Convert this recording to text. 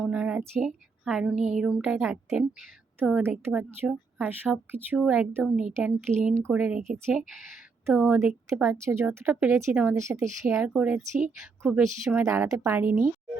ওনার আছে, আর উনি এই রুমটায় থাকতেন। তো দেখতে পাচ্ছ, আর সব কিছু একদম neat and clean করে রেখেছে। তো দেখতে পাচ্ছ, যতটা পেরেছি তোমাদের সাথে শেয়ার করেছি, খুব বেশি সময় দাঁড়াতে পারিনি।